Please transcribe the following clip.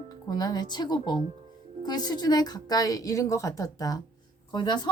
고난의 최고봉, 그 수준에 가까이 이른 것 같았다. 거기다.